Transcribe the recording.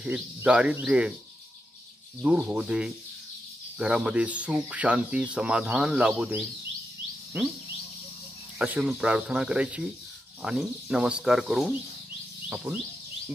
हे दारिद्र्य दूर होऊ दे, घरामध्ये सुख शांती समाधान लाभू दे, अशी म्हणून प्रार्थना करायची आणि नमस्कार करून आपण.